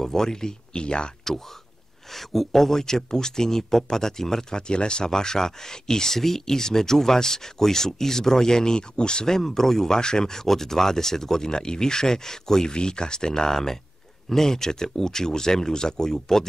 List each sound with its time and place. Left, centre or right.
0.0 s speech: centre
0.8 s speech: left
2.1 s speech: centre; by 5.1 s left
5.1 s speech: left
9.3 s speech: centre
9.9 s speech: left
12.7 s speech: left